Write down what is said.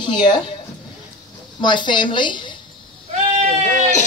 Here, my family.